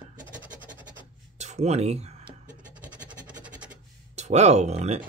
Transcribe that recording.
20, 12 on it.